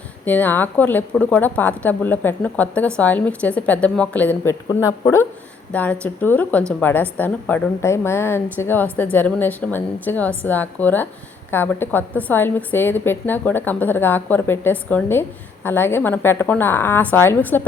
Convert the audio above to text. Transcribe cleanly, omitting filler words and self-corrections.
నేను ఆకుకూరలు ఎప్పుడు కూడా పాత టబ్బుల్లో పెట్టను. కొత్తగా సాయిల్ మిక్స్ చేసి పెద్ద మొక్కలు ఏదైనా పెట్టుకున్నప్పుడు దాని చుట్టూరు కొంచెం పడేస్తాను, పడుంటాయి, మంచిగా వస్తుంది జర్మినేషన్ మంచిగా వస్తుంది ఆకుకూర. కాబట్టి కొత్త సాయిల్ మిక్స్ ఏది పెట్టినా కూడా కంపల్సరీగా ఆకుకూర పెట్టేసుకోండి. అలాగే మనం పెట్టకుండా ఆ సాయిల్ మిక్స్లో.